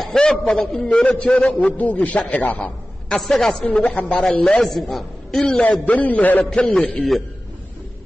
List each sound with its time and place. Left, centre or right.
0.0 s a man's voice: centre; by 2.7 s left
3.1 s a man's voice: centre
5.6 s speech: centre
6.5 s a man's voice: centre